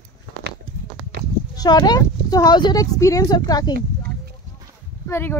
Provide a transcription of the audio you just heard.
Shaurya, so how's your experience of trekking? Very good.